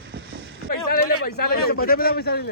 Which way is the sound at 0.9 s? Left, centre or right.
Left.